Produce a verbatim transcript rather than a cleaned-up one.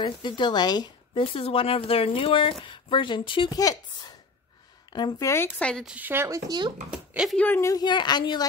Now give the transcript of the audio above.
The delay. This is one of their newer version two kits, and I'm very excited to share it with you. If you are new here and you like